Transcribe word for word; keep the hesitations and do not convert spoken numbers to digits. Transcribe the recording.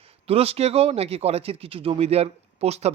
তুরস্ককেও নাকি করাচির কিছু জমি দেওয়ার প্রস্তাব।